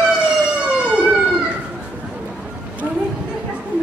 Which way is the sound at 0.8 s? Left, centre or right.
Centre.